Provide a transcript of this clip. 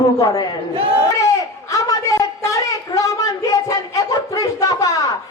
করেন। আমাদের তারেক রহমান দিয়েছেন 31 দফা।